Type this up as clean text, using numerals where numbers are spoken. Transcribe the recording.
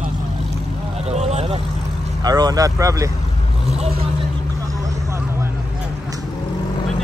I don't know. Around that probably.